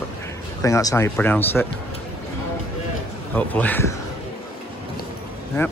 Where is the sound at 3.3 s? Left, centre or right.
Centre.